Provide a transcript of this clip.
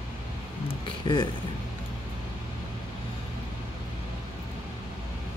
Okay.